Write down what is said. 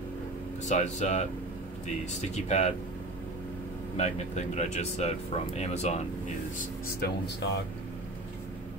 Besides that, the sticky pad magnet thing that I just said from Amazon is still in stock.